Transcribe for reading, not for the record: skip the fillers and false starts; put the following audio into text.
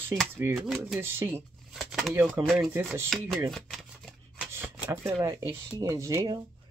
She spirit. Who is this she in your community? It's a she here. I feel like, is she in jail?